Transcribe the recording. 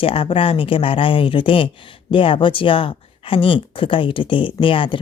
아브라함에게 말하여 이르되 내 아버지여 하니 그가 이르되 내 아들아.